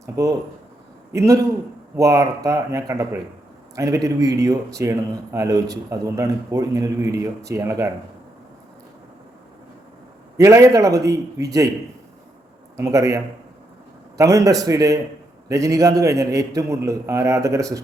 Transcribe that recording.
അപ്പോൾ ഇന്നൊരു വാർത്ത ഞാൻ കണ്ടപ്പോഴേ അതിനെപ്പറ്റിയൊരു വീഡിയോ ചെയ്യണമെന്ന് ആലോചിച്ചു. അതുകൊണ്ടാണ് ഇപ്പോൾ ഇങ്ങനൊരു വീഡിയോ ചെയ്യാനുള്ള കാരണം. ഇളയ ദളപതി വിജയ്, നമുക്കറിയാം, തമിഴ് ഇൻഡസ്ട്രിയിലെ രജനീകാന്ത് കഴിഞ്ഞാൽ ഏറ്റവും കൂടുതൽ ആരാധകരെ.